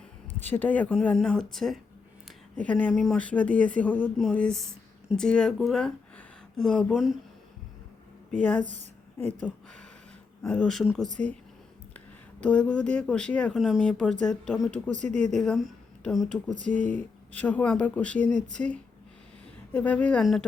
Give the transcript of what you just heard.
সেটাই এখন রান্না হচ্ছে। এখানে আমি মশলা দিয়েছি হলুদ, মরিচ, জিরা গুঁড়া, লবণ, পেঁয়াজ, এই তো, আর রসুন কুচি। তো এগুলো দিয়ে কষিয়ে এখন আমি এ পর্যায়ে টমেটো কুচি দিয়ে দিলাম। টমেটো কুচি সহ আবার কষিয়ে নিচ্ছি। এভাবেই রান্নাটা।